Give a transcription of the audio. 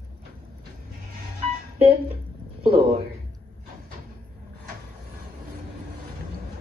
Fifth floor.